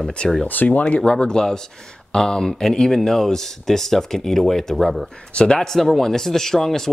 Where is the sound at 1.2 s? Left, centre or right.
Centre.